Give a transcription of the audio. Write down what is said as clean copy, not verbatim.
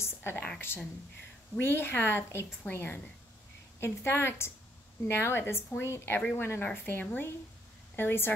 Of action. We have a plan. In fact, now at this point, everyone in our family, at least our